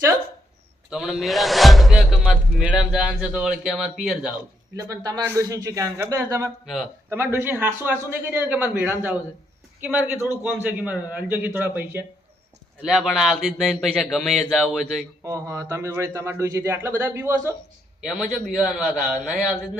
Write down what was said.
ચમ? તો હમણાં મેળામાં જવાનું કે મારે મેળામાં જવાનું છે, તો વળી કે અમારે પિયર જાવું છે. એટલે પણ તમારા ડોશી શું કહેવાનું ખબર છે તમારે? હા. તમારા ડોશી હાસુ હાસુ નહીં કહી દે કે મારે મેળામાં જવું છે, કે મારે કે થોડું કોમ છે, કે મારે હાલજો કે થોડા પૈસા. એટલે પણ હાલતી જ નહીં પૈસા, ગમે એ જવું હોય તો. ઓહો, તમે વળી તમારા ડોશી આટલા બધા બીવો છો? એમાં જો બીવાની વાત આવે, નહીં હાલતી જ.